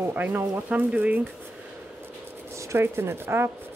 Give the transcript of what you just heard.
I know what I'm doing. Straighten it up.